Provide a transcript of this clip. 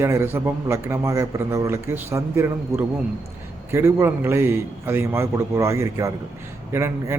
ரிஷபம் லக்னமாக பிறந்தவர்களுக்கு சந்திரனும் குருவும் கெடுபலன்களை அதிகமாக கொடுப்பவராக இருக்கிறார்கள்.